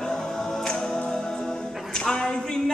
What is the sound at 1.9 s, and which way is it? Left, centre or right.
Music, centre.